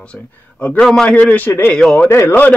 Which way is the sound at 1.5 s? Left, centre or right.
Left.